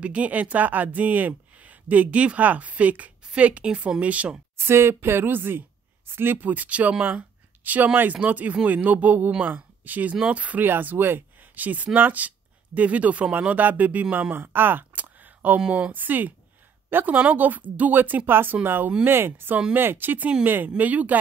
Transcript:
Begin enter her DM, dey give her fake fake information. Say Peruzzi sleep with Chioma. Chioma is not even a noble woman. She is not free as well. She snatched Davido from another baby mama. Ah, omo, see, make una no go do wetin pass una o. Men, some men, cheating men, may you guys.